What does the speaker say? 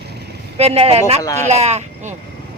เป็นอะไรนักกีฬา